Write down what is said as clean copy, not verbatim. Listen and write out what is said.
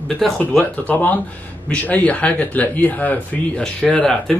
بتاخد وقت طبعا، مش اي حاجة تلاقيها في الشارع.